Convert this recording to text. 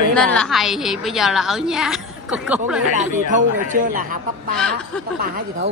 Nên là thầy thì bây giờ là ở nhà. Có nghĩa là chị Thu ngày xưa là học cấp 3, cấp 3 hả chị Thu?